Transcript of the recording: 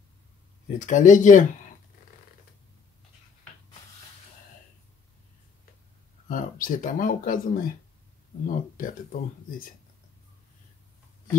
Редколлегия. Все тома указаны. Ну, пятый том здесь.